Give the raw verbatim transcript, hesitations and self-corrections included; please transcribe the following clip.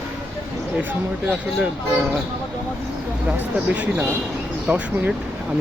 এই সময়টা আসলে রাস্তা বেশি না, দশ মিনিট আমি।